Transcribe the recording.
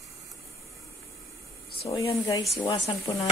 So, ayan guys, iwasan po natin.